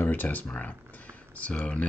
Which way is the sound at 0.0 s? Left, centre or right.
Left.